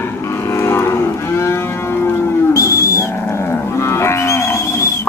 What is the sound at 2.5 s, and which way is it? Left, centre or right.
Livestock, left.